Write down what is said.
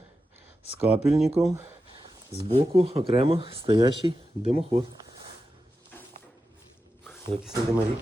З капельником. Збоку окремо стоящий димоход. Якісні димарі.